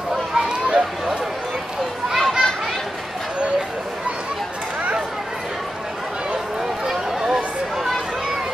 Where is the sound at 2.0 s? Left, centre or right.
Centre.